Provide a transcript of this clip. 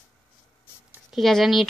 Okay, guys, I need